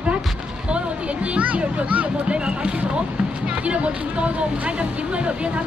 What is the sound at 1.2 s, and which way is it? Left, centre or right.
Speech, right.